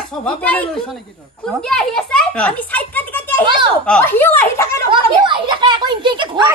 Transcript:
স্বভাৱ বনাই লৈছ নেকি তই? খুন্দি আহি আছে, আমি চাইড কাটি কাটি আহি আছো। সিও আহি থাকে, সিও আহি থাকে, আকৌ ইনকে ইনকে।